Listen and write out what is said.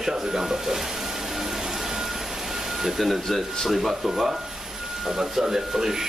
זה גם בצל. ניתן את זה צריבה טובה, הבצל יפריש.